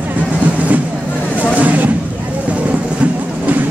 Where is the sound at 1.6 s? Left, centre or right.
Right.